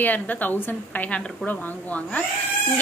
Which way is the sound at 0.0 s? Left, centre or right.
Left.